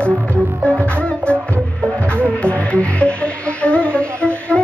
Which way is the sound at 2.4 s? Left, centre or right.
Centre.